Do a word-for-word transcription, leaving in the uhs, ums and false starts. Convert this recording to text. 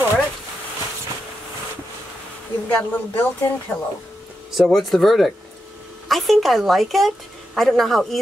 For it. You've got a little built-in pillow. So what's the verdict? I think I like it. I don't know how easy.